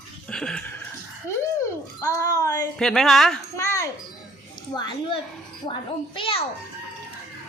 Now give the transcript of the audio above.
อืมอร่อย เผ็ดไหมคะ ไม่ หวานด้วยหวานอมเปรี้ยว